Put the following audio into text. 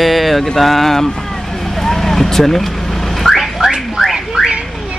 Kita hujan nih.